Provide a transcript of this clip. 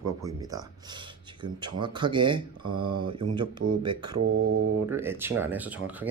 보입니다. 지금 정확하게 용접부 매크로를 etching을 안 해서 정확하게.